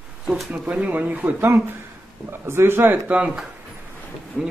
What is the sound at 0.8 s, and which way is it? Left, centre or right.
Speech, right.